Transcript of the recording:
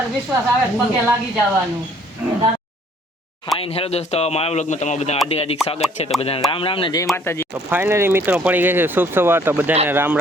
વિશ્વાસ આવે તો પગે લાગી જવાનું. ફાઇન, હેલો દોસ્તો, મારા બ્લોગમાં તમારું બધા હાર્દિક હાર્દિક સ્વાગત છે. તો બધાને રામ રામ ને જય માતાજી. તો ફાઇનલી મિત્રો, પડી ગઈ છે શુભ સવાર. તો બધાને રામ.